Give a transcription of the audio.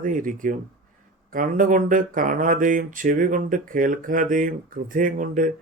ഇരിക്കും. കണ്ണുകൊണ്ട് കാണാതെയും ചെവി കൊണ്ട് കേൾക്കാതെയും ഹൃദയം കൊണ്ട്.